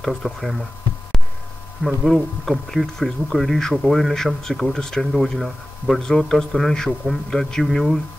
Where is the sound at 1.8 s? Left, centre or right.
Centre.